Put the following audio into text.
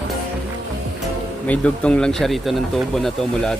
May dugtong lang siya rito ng tubo na to mula.